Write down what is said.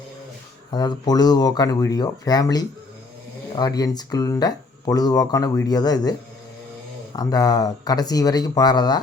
அதாவது பொழுதுபோக்கான video, family ஆடியன்ஸுக்குண்ட பொழுதுபோக்கான வீடியோ தான் இது. அந்த கடைசி வரைக்கும் பாரதா.